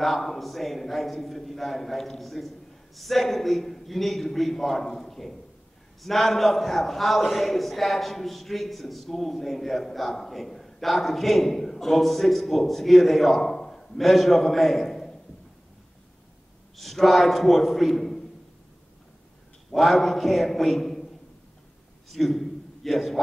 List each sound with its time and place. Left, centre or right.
0.0 s a man's voice: centre
16.7 s a man's voice: centre
19.7 s a man's voice: centre
22.1 s a sound: centre